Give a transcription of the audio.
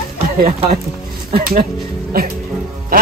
Trời ơi.